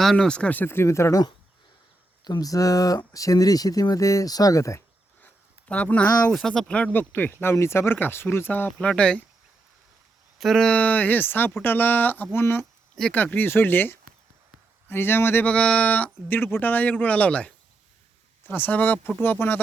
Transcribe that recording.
हा नमस्कार शेतकरी मित्रांनो, तुमचं सेंद्रिय शेतीमध्ये स्वागत आहे. तर आपण हा ऊसाचा फ्लॅट बघतोय लावणीचा बरं का, सुरूचा फ्लॅट आहे. तर हे 6 फुटाला आपण एक काकरी सोडली आहे आणि ज्यामध्ये बघा 1.5 फुटाला एक डोळा लावला आहे. तर असा बघा फुटवा आपण आता.